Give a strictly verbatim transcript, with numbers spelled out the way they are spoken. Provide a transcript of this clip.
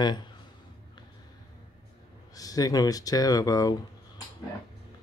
Signal is terrible.